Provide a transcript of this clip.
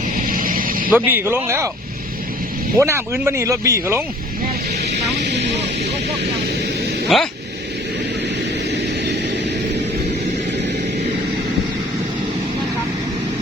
รถบี้ก็ลงแล้ว โอ้น้ำอื่นปะนี่รถบี้ก็ลง ฮะ